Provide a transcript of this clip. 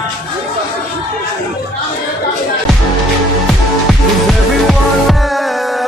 Is everyone.